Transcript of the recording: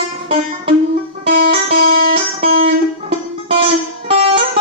(no speech)